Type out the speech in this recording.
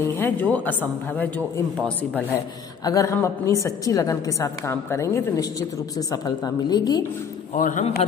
है जो असंभव है, जो इम्पॉसिबल है। अगर हम अपनी सच्ची लगन के साथ काम करेंगे तो निश्चित रूप से सफलता मिलेगी और हम हर।